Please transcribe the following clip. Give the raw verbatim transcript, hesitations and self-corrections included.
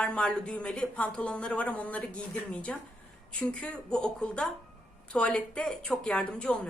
Fermuarlı düğmeli pantolonları var ama onları giydirmeyeceğim. Çünkü bu okulda tuvalette çok yardımcı olmuyor.